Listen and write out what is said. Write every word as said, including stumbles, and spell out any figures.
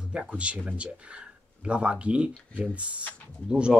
Zodiaku dzisiaj będzie dla wagi, więc dużo.